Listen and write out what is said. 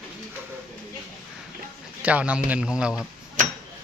เจ้านำเงินของเราครับ